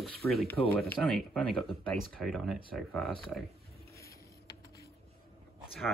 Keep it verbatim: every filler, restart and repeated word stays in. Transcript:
Looks really cool, and it's only I've only got the base coat on it so far, so it's hard.